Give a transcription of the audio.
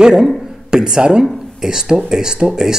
Pensaron esto, esto, esto.